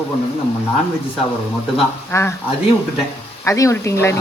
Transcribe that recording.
நம்ம நான்வெஜ் சாப்பிட்றது மட்டும்தான். அதையும் விட்டுட்டேன். அதையும் விட்டுட்டீங்களா?